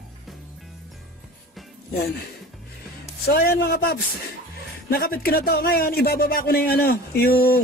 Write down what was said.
Yan. So ayan mga paps, nakapit ko na to. Ngayon, ibababa ko na yung ano, yung